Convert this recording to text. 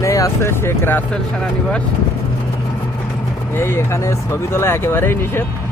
এই আছে শেখ রাসেল সেনানিবাস। এই এখানে ছবি তোলা একেবারেই নিষেধ।